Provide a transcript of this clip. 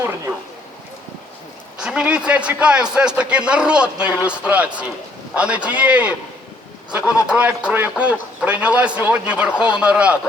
Дурнів? Чи міліція чекає все ж таки народної люстрації, а не тієї, законопроект про яку прийняла сьогодні Верховна Рада?